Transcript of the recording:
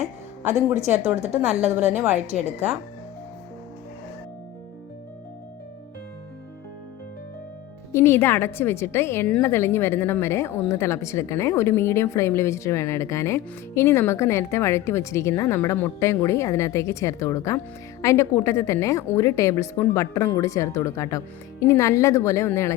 അതും കൂടി ചേർത്ത് കൊടുത്തിട്ട് നല്ലതുപോലെ തന്നെ വഴറ്റിയെടുക്കുക. ഇനി ഇത് അടച്ച് വെച്ചിട്ട് എണ്ണ തെളിഞ്ഞ് വരുന്നിടം വരെ ഒന്ന് തിളപ്പിച്ചെടുക്കണേ. ഒരു മീഡിയം ഫ്ലെയിമിൽ വെച്ചിട്ട് വേണം എടുക്കാനേ. ഇനി നമുക്ക് നേരത്തെ വഴറ്റി വെച്ചിരിക്കുന്ന നമ്മുടെ മുട്ടയും കൂടി അതിനകത്തേക്ക് ചേർത്ത് കൊടുക്കാം. അതിന്റെ കൂട്ടത്തിൽ തന്നെ 1 ടേബിൾ സ്പൂൺ ബട്ടറും കൂടി ചേർത്ത് കൊടുക്കാം കേട്ടോ. ഇനി നല്ലതുപോലെ ഒന്ന് ഇളക്കി.